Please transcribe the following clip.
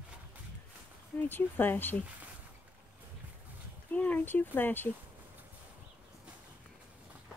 Aren't you flashy? Yeah, aren't you flashy?